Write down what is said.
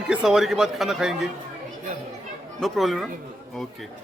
की सवारी के बाद खाना खाएंगे, नो प्रॉब्लम ना? ओके.